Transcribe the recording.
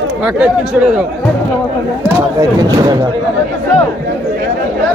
পাকায় 300 টাকা। পাকায় 300 টাকা।